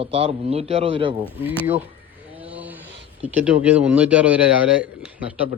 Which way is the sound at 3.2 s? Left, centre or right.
Centre.